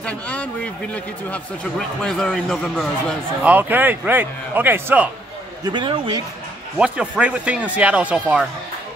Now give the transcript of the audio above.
And we've been lucky to have such a great weather in November as well. So. Okay, great. Okay, so you've been here a week. What's your favorite thing in Seattle so far?